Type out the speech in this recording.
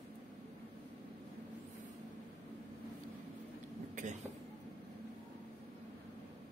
Okay.